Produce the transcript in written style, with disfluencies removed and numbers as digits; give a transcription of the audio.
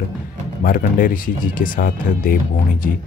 मार्कंडेय ऋषि जी के साथ देवभूमि जी।